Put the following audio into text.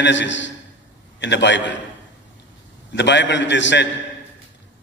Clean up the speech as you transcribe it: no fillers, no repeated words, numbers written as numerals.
Genesis in the Bible. In the Bible it is said,